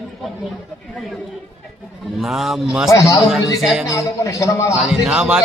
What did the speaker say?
નામ મસ્ત મજાનું છે એનું. ખાલી નામ.